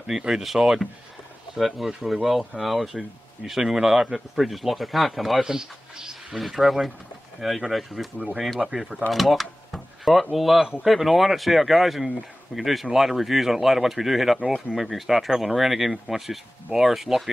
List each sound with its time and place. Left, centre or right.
0.1 s speech: centre
5.4 s speech: centre
6.3 s speech: centre
9.1 s a sound: centre
10.3 s speech: centre